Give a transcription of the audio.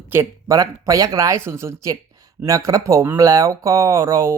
7พยักร้าย 007 นะครับผมแล้วก็เรา